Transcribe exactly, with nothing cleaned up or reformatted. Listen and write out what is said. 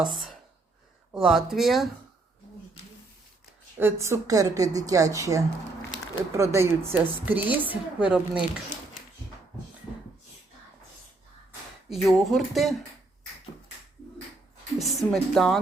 Латвія. Цукерки дитячі продаються скрізь. Виробник. Йогурти, сметана.